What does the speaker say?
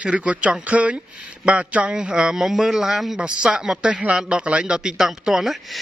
ឬក៏ចង់ឃើញ បាទចង់មកមើលឡាន បាទសាកមកតេស្តឡានដល់កន្លែងដល់ទីតាំងផ្ទាល់ណា។